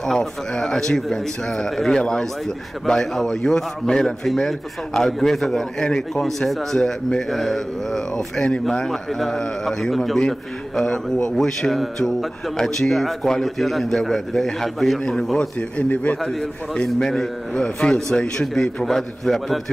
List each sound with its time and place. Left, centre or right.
0.0 s a man's voice: centre
8.4 s a man's voice: centre
15.9 s a man's voice: left
16.2 s a man's voice: centre